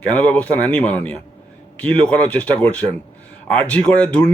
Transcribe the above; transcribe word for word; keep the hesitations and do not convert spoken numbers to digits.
কেন ব্যবস্থা নেননি মাননীয়া? কী লোকানোর চেষ্টা করছেন? আরজি করে দুর্নীতি।